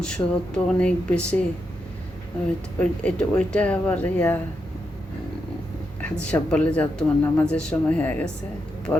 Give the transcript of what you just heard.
তো অনেক বেশি। ওইটা আবার হাজি সাহেব বলে, যাও তোমার নামাজের সময় হয়ে গেছে। পরে।